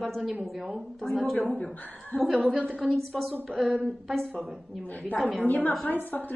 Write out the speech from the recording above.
Bardzo nie mówią. To znaczy, Oni mówią, mówią. Mówią, mówią, tylko nikt w sposób państwowy nie mówi. Tak, nie ma państwa, które